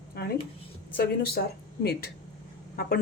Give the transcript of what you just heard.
आणि चवीनुसार मीठ. आपण.